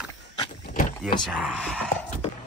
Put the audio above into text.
よっしゃ。